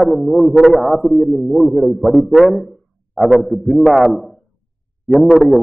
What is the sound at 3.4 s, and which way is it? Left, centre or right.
A man's voice, centre.